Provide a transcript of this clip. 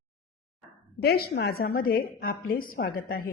देश माझामध्ये आपले स्वागत आहे.